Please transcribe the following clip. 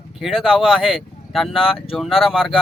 खेडगावं आहे त्यांना जोडणारा मार्ग.